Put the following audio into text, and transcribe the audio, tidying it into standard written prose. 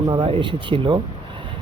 ওনারা এসেছিল।